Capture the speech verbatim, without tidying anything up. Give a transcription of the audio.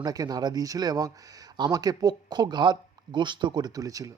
নাড়া দিয়েছিল এবং আমাকে পক্ষঘাতগ্রস্ত করে তুলেছিল।